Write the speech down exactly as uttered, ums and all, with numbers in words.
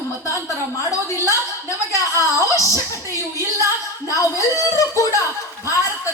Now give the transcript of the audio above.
ಮತಾಂತರ ಮಾಡೋದಿಲ್ಲ, ನಮಗೆ ಆ ಅವಶ್ಯಕತೆಯೂ ಇಲ್ಲ. ನಾವೆಲ್ಲರೂ ಕೂಡ ಭಾರತ.